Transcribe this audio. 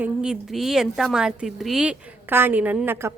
ಹೆಂಗಿದ್ರಿ, ಎಂತ ಮಾಡ್ತಿದ್ರಿ? ಕಾಣಿ ನನ್ನ.